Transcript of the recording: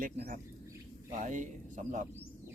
ล็กๆนะครับ ไว้สำหรับ